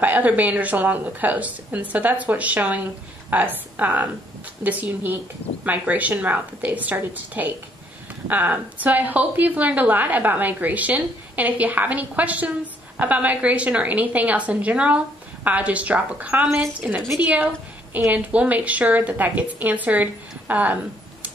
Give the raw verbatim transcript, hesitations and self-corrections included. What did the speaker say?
by other banders along the coast. And so that's what's showing us um, this unique migration route that they've started to take. Um, so I hope you've learned a lot about migration, and if you have any questions about migration or anything else in general, uh, just drop a comment in the video and we'll make sure that that gets answered. Um,